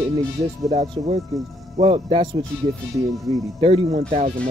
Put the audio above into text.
Exist without your workers. Well, that's what you get for being greedy. 31,000.